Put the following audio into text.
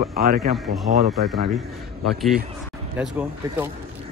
आ रखे हैं, बहुत होता है इतना भी। बाकी let's go, देखता हूँ।